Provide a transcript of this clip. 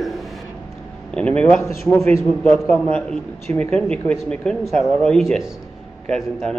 یعنی می‌گه وقتی شما facebook.com چی می‌کنین، request می‌کنین، سرور ایجاست که از اینترنت.